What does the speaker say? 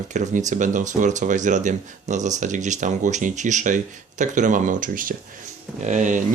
Kierownicy będą współpracować z radiem na zasadzie gdzieś tam głośniej, ciszej, te, które mamy oczywiście.